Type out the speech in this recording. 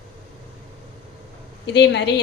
இதே மாதிரி.